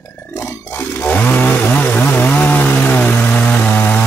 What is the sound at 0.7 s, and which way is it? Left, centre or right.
Chainsaw, left.